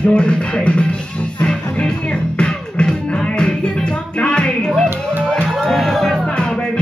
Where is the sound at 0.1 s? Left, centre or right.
Centre.